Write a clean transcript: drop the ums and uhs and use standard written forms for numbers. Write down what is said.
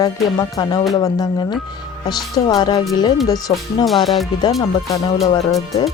அம்மா கனவுல வந்தாங்கன்னு. அஷ்ட வாராகியில் இந்த சொப்ன வாராகி தான் நம்ம கனவுல வர்றது.